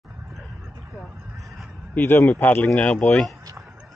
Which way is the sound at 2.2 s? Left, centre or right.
Left.